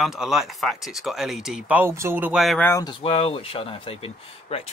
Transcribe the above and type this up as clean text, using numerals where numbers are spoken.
I like the fact it's got LED bulbs all the way around as well, which I don't know if they've been